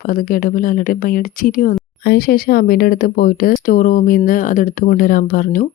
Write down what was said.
അത് കേട്ടപ്പോൾ ലാലേട്ടൻ ഭയങ്കര ചിരി വന്നു. അതിനുശേഷം അബിന്റെ അടുത്ത് പോയിട്ട് സ്റ്റോർ റൂമിൽ നിന്ന് അതെടുത്ത് കൊണ്ടുവരാൻ പറഞ്ഞു.